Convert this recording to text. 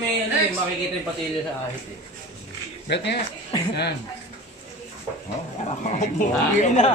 May ano eh, makikita yung patilya sa ahit eh. Bet nga. Yan.